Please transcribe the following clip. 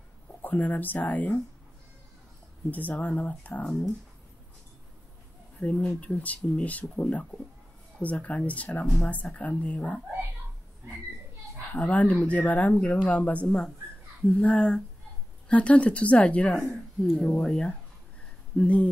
Kuko narabyaye, ngize abana batanu, harimo ujya unshimisha ukunda kuza akanyicara mu maso akandeba. Abandi mu gihe barambwira bo bambaza: "Ma, nta tante tuzagira?" Nti: "Oya." Nti.